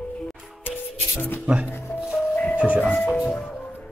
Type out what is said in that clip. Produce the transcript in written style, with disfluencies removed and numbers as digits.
来，谢谢啊。